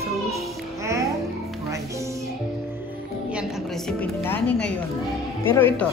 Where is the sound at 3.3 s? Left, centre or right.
Centre.